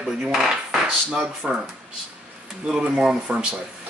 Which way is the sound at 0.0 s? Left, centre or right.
Centre.